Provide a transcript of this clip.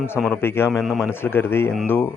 സമർപ്പിക്കാം എന്ന് മനസ്സിൽ കരുതി എന്തു.